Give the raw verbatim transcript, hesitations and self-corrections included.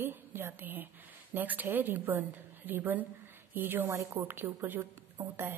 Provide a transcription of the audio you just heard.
जाते हैं। नेक्स्ट है रिबन। रिबन ये जो हमारे कोट के ऊपर जो होता है।